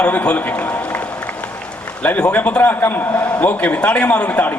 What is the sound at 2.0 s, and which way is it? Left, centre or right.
A man's voice, left.